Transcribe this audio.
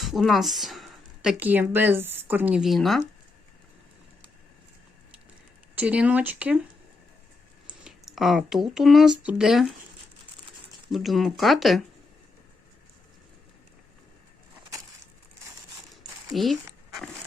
У нас такі без корневіна череночки. А тут у нас буде, буду макати і.